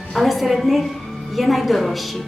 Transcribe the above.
Але серед них є найдорожчі.